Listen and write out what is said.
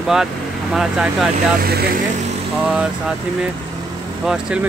बाद हमारा चाय का अड्डा आप देखेंगे और साथ ही में हॉस्टल में।